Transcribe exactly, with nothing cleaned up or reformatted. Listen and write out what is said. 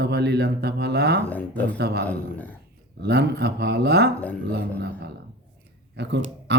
তাফালি লান তাফালা লান তাফালনা, লান আফালা লান নাফালা। এখন।